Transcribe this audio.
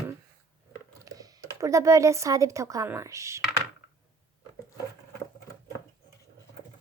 Burada böyle sade bir tokam var.